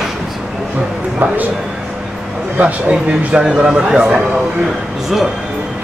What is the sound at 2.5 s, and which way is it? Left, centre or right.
Speech, right.